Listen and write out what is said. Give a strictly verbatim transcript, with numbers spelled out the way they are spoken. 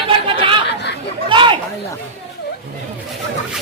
பேர் மச்சான். டேய்.